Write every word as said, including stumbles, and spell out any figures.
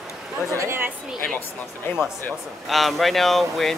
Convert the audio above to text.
What's your name? Nice to meet you. Amos, nice to meet you. Yeah. Amos, awesome. Um, right now we're in